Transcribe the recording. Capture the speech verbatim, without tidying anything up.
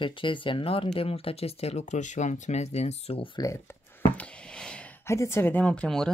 Apreciez enorm de mult aceste lucruri și vă mulțumesc din suflet. Haideți să vedem în primul rând.